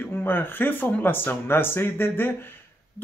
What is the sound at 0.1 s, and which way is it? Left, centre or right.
Speech, left.